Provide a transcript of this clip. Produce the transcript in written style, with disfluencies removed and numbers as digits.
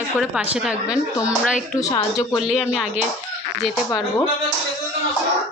করে পাশে থাকবেন। তোমরা একটু সাহায্য করলেই আমি আগে যেতে পারবো।